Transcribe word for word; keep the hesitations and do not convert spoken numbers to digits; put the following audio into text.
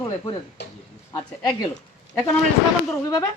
পড়ে যাবে। আচ্ছা, এক গেল। এখন আমরা স্থাপন করবো কিভাবে?